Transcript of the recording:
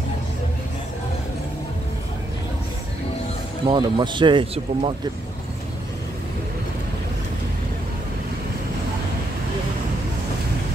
Mall de Marché supermarket.